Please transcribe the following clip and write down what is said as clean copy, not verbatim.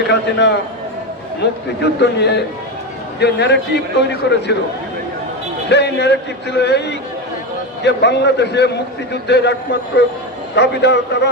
হাসিনা মুক্তিযুদ্ধ নিয়ে যে ন্যারেটিভ তৈরি করেছিল, সেই ন্যারেটিভ ছিল এই যে বাংলাদেশে মুক্তিযুদ্ধের একমাত্র দাবিদার তারা।